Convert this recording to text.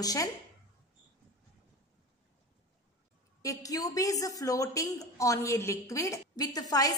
Question. A cube is floating on a liquid with 5